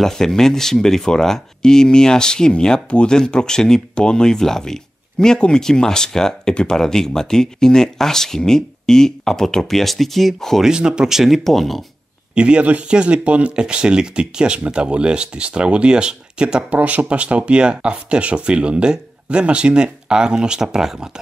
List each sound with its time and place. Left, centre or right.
0.0 s speech: centre
10.6 s speech: centre
12.4 s speech: right
13.6 s speech: right
16.7 s speech: right; by 21.1 s centre